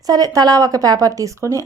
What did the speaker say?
సరే, తలా ఒక పేపర్ తీసుకొని.